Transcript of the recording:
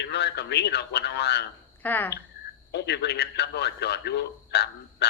น้อยก็มีดอกว่านะว่า ค่ะ เขาสิไปเห็นสามล้อจอดอยู่ตาม